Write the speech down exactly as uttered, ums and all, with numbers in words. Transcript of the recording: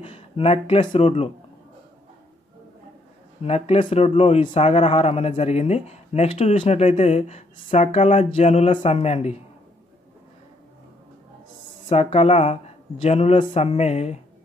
Necklace రోడ్లో necklace రోడ్లో ఈ సాగరహారం అనేది జరిగింది. నెక్స్ట్ చూసినట్లయితే సకల జనుల సమ్మె అండి. సకల జనుల సమ్మె.